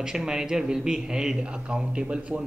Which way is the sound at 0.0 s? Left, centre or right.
Centre.